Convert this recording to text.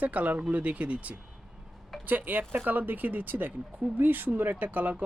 কালারগুলো দেখিয়ে দিচ্ছি। আচ্ছা, একটা কালার দেখিয়ে দিচ্ছি, দেখেন খুবই সুন্দর একটা কালার।